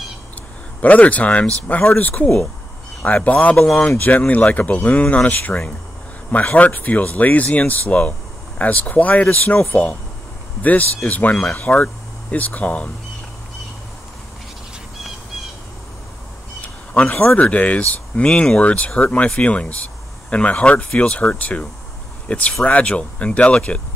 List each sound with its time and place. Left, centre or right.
0.7 s speech: left
10.6 s speech: left
16.6 s a sound: left
17.4 s speech: left